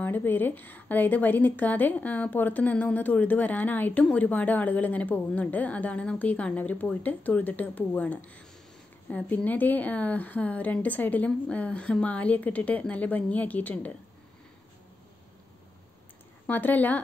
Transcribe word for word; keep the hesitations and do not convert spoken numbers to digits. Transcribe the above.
പേര്, അതായത് വരി നിൽക്കാതെ പുറത്ത് നിന്ന് ഒന്ന് തൊഴുത് വരാനായിട്ടും ഒരുപാട് ആളുകൾ ഇങ്ങനെ പോകുന്നുണ്ട്. അതാണ് നമുക്ക് ഈ കാണുന്നവർ പോയിട്ട് തൊഴുതിട്ട് പോവുകയാണ്. പിന്നെ ഇതേ രണ്ട് സൈഡിലും മാലയൊക്കെ ഇട്ടിട്ട് നല്ല ഭംഗിയാക്കിയിട്ടുണ്ട്. മാത്രമല്ല.